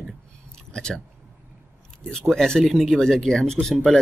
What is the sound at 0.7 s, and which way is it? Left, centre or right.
Speech, centre.